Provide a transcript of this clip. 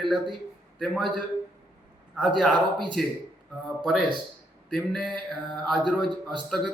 હતી. તેમજ આ જે આરોપી છે પરેશ, તેમને આજરોજ હસ્તગત.